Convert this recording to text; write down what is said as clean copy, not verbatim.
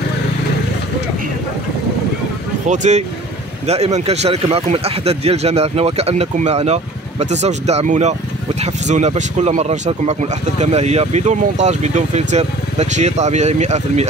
خوتي دائما كنشارك معكم الأحداث ديال جامع الفنا وكانكم معنا، ما تنساوش تدعمونا وتحفزونا باش كل مرة نشاركوا معكم الأحداث كما هي، بدون مونتاج بدون فلتر، داكشي طبيعي 100%.